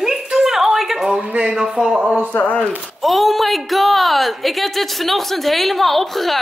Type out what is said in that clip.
Niet doen! Oh, ik heb... Oh nee, dan vallen alles eruit. Oh my god. Ik heb dit vanochtend helemaal opgeruimd.